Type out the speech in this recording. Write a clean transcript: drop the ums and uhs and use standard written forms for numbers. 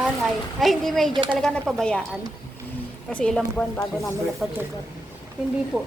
Ay, hindi medyo talaga napabayaan. Kasi ilang buwan bago namin napacheck up. Hindi po.